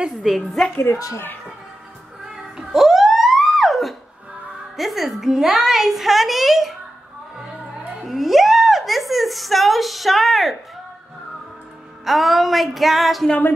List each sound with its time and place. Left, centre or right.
0.0 s a woman's voice: centre
0.9 s a child's voice: left
2.2 s a sound: centre
4.7 s a woman's voice: centre
8.0 s a sound: centre
12.0 s a woman's voice: centre